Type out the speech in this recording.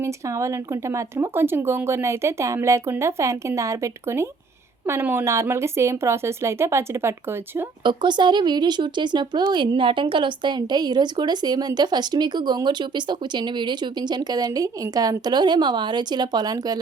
మించి కావాలనుకుంటే మాత్రము కొంచెం గోంగూరను అయితే తేమ లేకుండా ఫ్యాన్ కింద ఆరబెట్టుకొని మనము నార్మల్గా సేమ్ ప్రాసెస్లో అయితే పచ్చడి పట్టుకోవచ్చు. ఒక్కోసారి వీడియో షూట్ చేసినప్పుడు ఎన్ని ఆటంకాలు వస్తాయంటే ఈరోజు కూడా సేమ్ అంతే. ఫస్ట్ మీకు గోంగూర చూపిస్తూ ఒక చిన్న వీడియో చూపించాను కదండి. ఇంకా అంతలోనే మా వారు వచ్చి ఇలా పొలానికి.